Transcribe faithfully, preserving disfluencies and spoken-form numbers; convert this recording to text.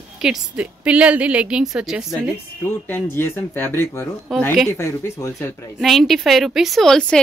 కిడ్స్ది, పిల్లలది leggings వచ్చేస్తుంది. Two ten G S M fabric வரும். Ninety five rupees wholesale price. Ninety five rupees wholesale.